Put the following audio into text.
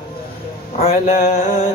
على.